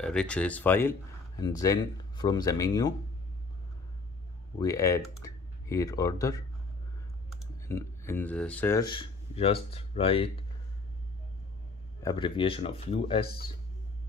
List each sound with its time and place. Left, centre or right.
0.0 s speech: centre
4.6 s speech: centre
7.6 s speech: centre
12.0 s speech: centre